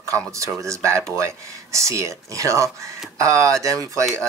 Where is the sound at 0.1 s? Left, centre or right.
Right.